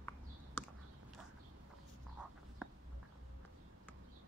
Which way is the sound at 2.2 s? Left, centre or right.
Centre.